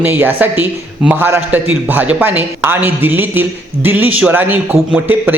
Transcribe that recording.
यासाठी महाराष्ट्रातील भाजपाने आणि दिल्लीतील दिल्लीश्वरांनी खूप मोठे.